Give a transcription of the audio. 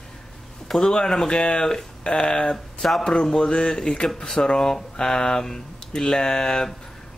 பொதுவாக நமக்கு சாப்பிடும்போது ஹிக்கப்ஸ் வரும், இல்லை.